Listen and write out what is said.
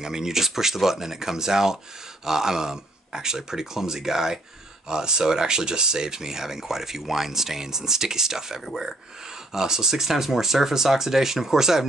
I mean, you just push the button and it comes out. I'm actually a pretty clumsy guy, so it actually just saves me having quite a few wine stains and sticky stuff everywhere. So 6 times more surface oxidation. Of course, I have